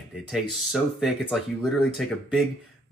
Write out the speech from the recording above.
It tastes so thick. It's like you literally take a big